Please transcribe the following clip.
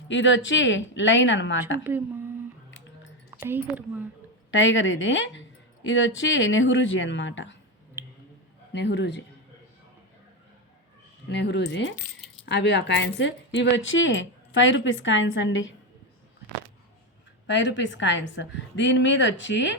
ఇది వచ్చి లైన్ అనమాట. టైగర్ ఇది. ఇది వచ్చి నెహ్రూజీ అనమాట. నెహ్రూజీ. అవి ఆ కాయిన్స్. ఇవి వచ్చి 5 రూపీస్ కాయిన్స్ అండి. 5 rupees coins. దీని మీద వచ్చి